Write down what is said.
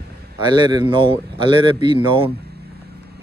I let it be known.